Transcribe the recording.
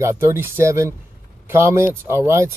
Got 37 comments. All right.